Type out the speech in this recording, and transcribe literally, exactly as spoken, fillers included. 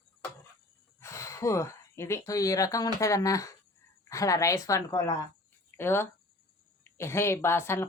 ఫు, ఇది సో ఈ రకంగా ఉంటుందన్న. అలా రైస్ వండుకోవాలా, ఇదిగో ఇదే బాసన్లు.